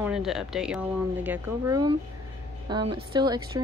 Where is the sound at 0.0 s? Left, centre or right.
Centre.